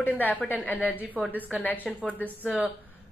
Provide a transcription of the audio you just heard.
Put in the effort and energy for this connection, for this.